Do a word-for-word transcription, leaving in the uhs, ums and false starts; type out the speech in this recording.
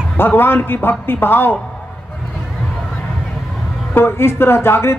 भगवान की भक्ति भाव को इस तरह जागृत।